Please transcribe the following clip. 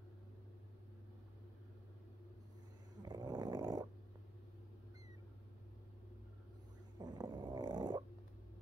(no speech)